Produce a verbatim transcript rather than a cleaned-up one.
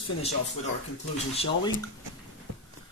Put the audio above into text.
Finish off with our conclusion, shall we?